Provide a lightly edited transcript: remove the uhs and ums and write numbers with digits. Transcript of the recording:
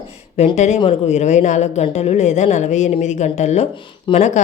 వెంటనే మనకు 24 గంటలు లేదా 48 గంటల్లో మన.